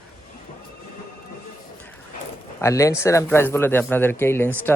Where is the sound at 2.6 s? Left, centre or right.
Centre.